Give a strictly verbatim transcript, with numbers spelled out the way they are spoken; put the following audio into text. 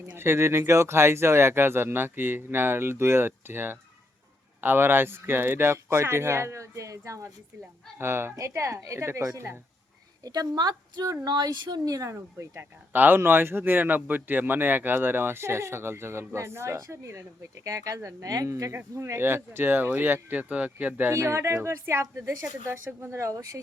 সেদিনকেও খাইছাও এক হাজার নাকি না দুই হাজার টাকা, আবার আজকে এটা কয় টাকা? শাড়ি আর ওই যে জামা দিছিলাম। হ্যাঁ, এটা এটা এটা কয় বেশি না, টাকা? এটা মাত্র নয়শো নিরানব্বই টাকা। তাও নয়শো নিরানব্বই টাকা, মানে এক হাজার আমার শেষ সকাল সকাল না, বাচ্চা। নয়শো নিরানব্বই টাকা, এক হাজার না, এক টাকা কম, এক হাজার। একটা ওই একটা তো কি আর দেয় নাই কি অর্ডার কেউ। করছি আপনাদের সাথে দর্শক বন্ধুরা অবশ্যই।